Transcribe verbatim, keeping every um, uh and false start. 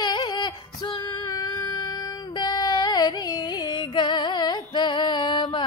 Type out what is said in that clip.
ಸುಂದರಿ ಗತ.